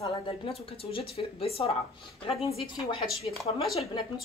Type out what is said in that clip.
Salade البنات وكتوجد بسرعة. غادي نزيد فيه واحد شوية الفرماج البنات.